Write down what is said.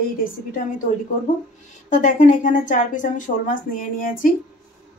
এই রেসিপিটা আমি তৈরি করব। তো দেখেন এখানে 4 পিস আমি শোল মাছ নিয়ে নিয়েছি।